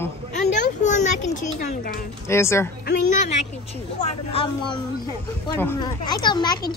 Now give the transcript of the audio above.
And there's one mac and cheese on the ground. Is there? I mean, not mac and cheese. I got mac and